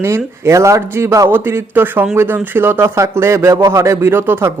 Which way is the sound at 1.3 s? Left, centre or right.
Right.